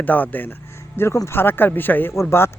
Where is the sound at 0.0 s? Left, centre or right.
Left.